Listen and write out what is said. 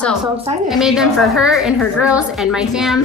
So excited. I made them for her and her girls and my fam.